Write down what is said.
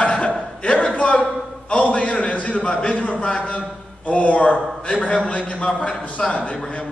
Every quote on the internet is either by Benjamin Franklin or Abraham Lincoln. Matter of fact, it was signed Abraham.